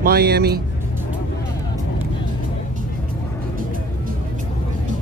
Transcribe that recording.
Miami.